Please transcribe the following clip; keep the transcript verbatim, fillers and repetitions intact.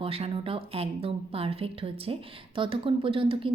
কষানোটাও একদম পারফেক্ট হচ্ছে, ততক্ষণ পর্যন্ত কিন্তু।